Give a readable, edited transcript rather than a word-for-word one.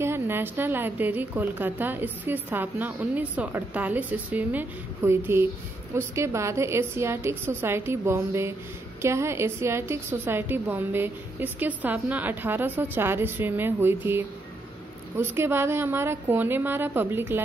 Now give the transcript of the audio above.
है national library Kolkata, इसकी स्थापना 1948 ईस्वी में हुई थी। उसके बाद है एशियाटिक सोसाइटी बॉम्बे। क्या है? एशियाटिक सोसाइटी बॉम्बे, इसकी स्थापना 1804 ईस्वी में हुई थी। उसके बाद है हमारा कोनेमारा पब्लिक।